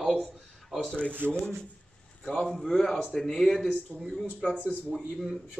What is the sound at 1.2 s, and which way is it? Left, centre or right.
Speech, right.